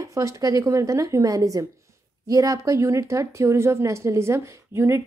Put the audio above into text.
first का देखो मैंने बताया ना ह्यूमैनिज्म, ये रहा आपका unit third theories of nationalism, unit